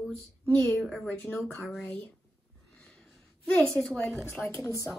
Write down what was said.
New original curry. This is what it looks like inside.